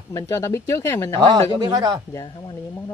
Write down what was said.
Mình cho người ta biết trước ha, mình không ăn được. Cho biết hết rồi. Dạ, không ăn được những món đó.